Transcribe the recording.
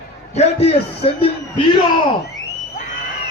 KTS Senthil Veera.